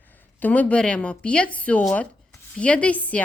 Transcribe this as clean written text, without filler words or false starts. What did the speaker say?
То ми беремо 550.